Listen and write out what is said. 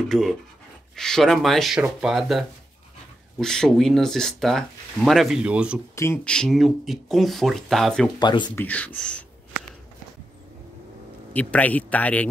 Chora mais, xaropada. O Chouinas está maravilhoso, quentinho e confortável para os bichos. E para irritar.